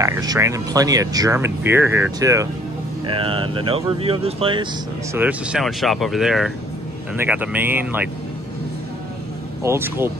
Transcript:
Packers train, and plenty of German beer here too. And an overview of this place. So there's the sandwich shop over there. And they got the main, like, old school.